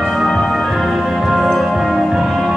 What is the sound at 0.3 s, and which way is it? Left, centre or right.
Music, centre.